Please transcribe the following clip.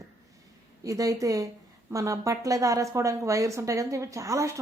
ఇదైతే మన బట్టలు అయితే ఆరేసుకోవడానికి వైర్స్ ఉంటాయి కదా, ఇవి చాలా.